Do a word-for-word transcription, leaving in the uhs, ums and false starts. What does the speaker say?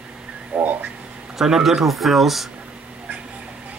Oh. So I know Deadpool fills.